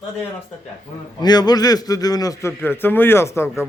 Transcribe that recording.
195. Ні, обожди, 195. Це моя ставка.